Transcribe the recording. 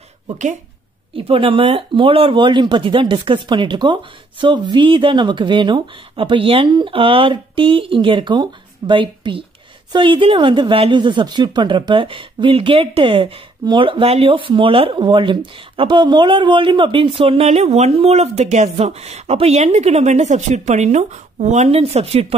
Okay, இப்போ நம்ம molar volume பற்றி தான் டிஸ்கஸ் பண்ணிட்டு இருக்கோம். ஸோ we தான் நமக்கு வேணும். அப்போ என்ஆர்டி இங்கே இருக்கும் by B. So இதில் வந்து வேல்யூஸை சப்ஸ்டியூட் பண்ணுறப்ப will get value of molar volume. அப்போ மோலார் வால்யூம் அப்படின்னு சொன்னாலே 1 mole of the gas தான். அப்போ என்னுக்கு நம்ம என்ன சப்ஸ்டியூட் பண்ணிடணும்? ஒன்னு சப்ஸ்டியூட்.